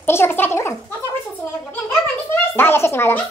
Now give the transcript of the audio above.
Ты решила постирать перед утром? Я тебя очень сильно люблю. Блин, дорогой, ты снимаешь? Да, я все снимаю, да.